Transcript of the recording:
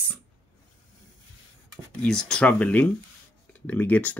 Is traveling. Let me get to